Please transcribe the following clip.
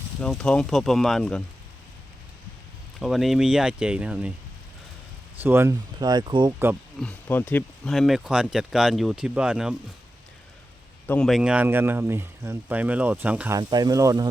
ลองท้องพอประมาณก่อน เพราะวันนี้มีหญ้าเจกนะครับนี่ ส่วนพลายโคกกับพรทิพย์ให้แม่ควานจัดการอยู่ที่บ้านนะครับ ต้องแบ่งงานกันนะครับนี่งั้นไปไม่รอดสังขารไปไม่รอดนะครับ